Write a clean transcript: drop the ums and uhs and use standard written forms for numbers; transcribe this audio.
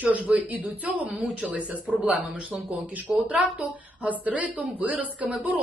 Що ж ви і до цього мучилися з проблемами шлунково-кишкового тракту, гастритом, виразками, боролися.